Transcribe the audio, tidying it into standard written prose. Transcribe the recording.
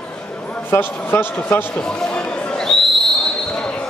Сашто, Сашто, Сашто.